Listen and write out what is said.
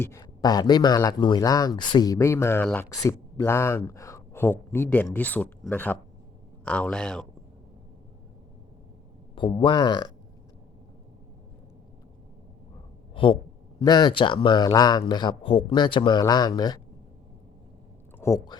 8 ไม่มาหลักหน่วยล่าง 4 ไม่มาหลัก 10 ล่าง 6 นี่เด่นที่สุดนะครับ เอาแล้ว ผมว่า 6 น่าจะมาล่างนะครับ 6 น่าจะมาล่างนะ 6